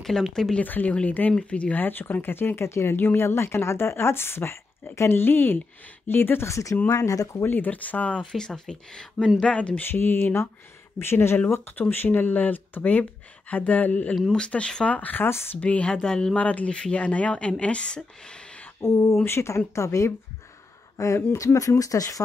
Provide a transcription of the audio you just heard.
الكلام الطيب اللي تخليوه لي دائما الفيديوهات، شكرا كثيرا كثيرا. اليوم يلاه كان عاد الصباح، كان الليل اللي درت غسلت الماعن، هذاك هو اللي درت صافي صافي. من بعد مشينا جا الوقت ومشينا للطبيب. هذا المستشفى خاص بهذا المرض اللي فيا انايا MS، ومشيت عند الطبيب تما في المستشفى.